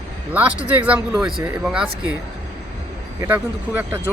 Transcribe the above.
Last যে এক্সামগুলো হয়েছে এবং আজকে, এটাও কিন্তু খুব একটা।